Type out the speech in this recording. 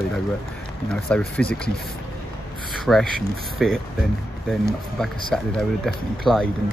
They were, you know, if they were physically fresh and fit, then off the back of Saturday they would have definitely played. And